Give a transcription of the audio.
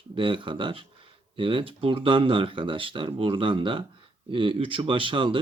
D kadar. Evet, buradan da arkadaşlar, buradan da 3'ü başa aldık.